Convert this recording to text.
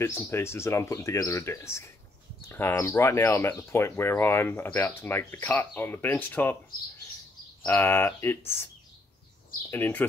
Bits and pieces, and I'm putting together a desk. Right now I'm at the point where I'm about to make the cut on the bench top. It's an interesting